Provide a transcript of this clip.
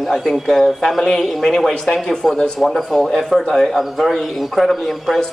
I think family, in many ways, thank you for this wonderful effort. I'm very incredibly impressed.